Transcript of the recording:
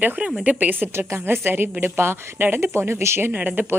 ரகுராம் வந்து பேசிட்டு இருக்காங்க. சரி விடுப்பா, நடந்து போன விஷயம் நடந்து போச்சு.